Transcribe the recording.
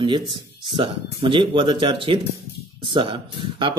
म्हणजेच 6, म्हणजे वजा 4 छेद 6. आपण.